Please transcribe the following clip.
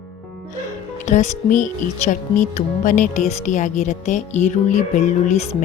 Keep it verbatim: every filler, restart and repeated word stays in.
Trust me, ಈ ಚಟ್ನಿ ತುಂಬಾ ಟೇಸ್ಟಿಯಾಗಿರುತ್ತೆ. ಈರುಳ್ಳಿ ಬೆಳ್ಳುಳ್ಳಿ ಸ್ಮೆಲ್.